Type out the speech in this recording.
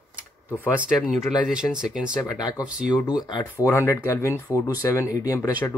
तो first step neutralization, second step attack of CO2 at 400 Kelvin, 4 to 7 atm pressure to